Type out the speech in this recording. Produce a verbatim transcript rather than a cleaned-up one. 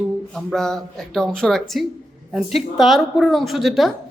আমরা একটা অংশ রাখছি, অ্যান্ড ঠিক তার উপরের অংশ যেটা।